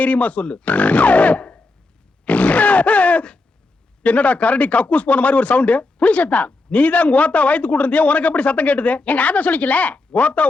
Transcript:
தைரியமா சொல்லு. என்னடா கரடி கக்கூஸ் போன மாதிரி ஒரு சவுண்ட்? புலி சத்தம். நீ தான் கோத்தா வயித்து கூட இருந்தியே, உனக்கு எப்படி சத்தம் கேட்டுது? எங்க ஆத்தா சொல்லிச்சுல. கோத்தா.